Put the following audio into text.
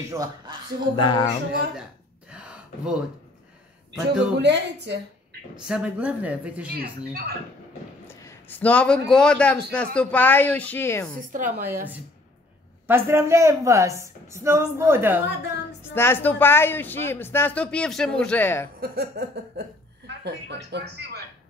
Всего Да. хорошего. Да. Вот. Что, вы гуляете? Самое главное в этой жизни. С Новым годом, с наступающим! Сестра моя. Поздравляем вас с Новым годом! С наступающим, с наступившим уже! Спасибо, спасибо.